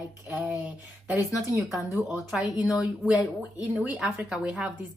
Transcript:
There is nothing you can do or try. You know, we Africa, we have this.